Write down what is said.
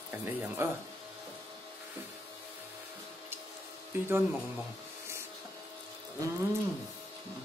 Kan ei ang a. Tui dawn mawng mawng.